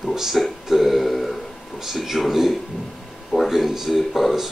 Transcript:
Pour cette journée organisée par